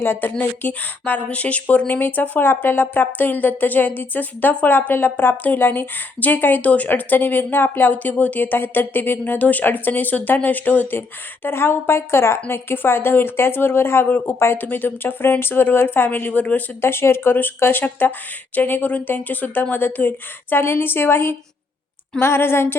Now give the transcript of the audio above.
तर नक्की मार्गशीर्ष पौर्णिमेचा फळ आपल्याला प्राप्त होईल, दत्त जयंतीचं सुद्धा फळ आपल्याला प्राप्त होईल आणि जे काही दोष, अडचणी, विघ्न आपल्या अवतीभोवती येत आहेत तर ते विघ्न, दोष, अडचणीसुद्धा नष्ट होतील. तर हा उपाय करा, नक्की फायदा होईल. त्याचबरोबर हा उपाय तुम्ही तुमच्या फ्रेंड्सबरोबर, फॅमिलीबरोबर सुद्धा शेअर करू शकता, जेणेकरून त्यांचीसुद्धा मदत होईल. चाललेली सेवा ही महाराजांच्या.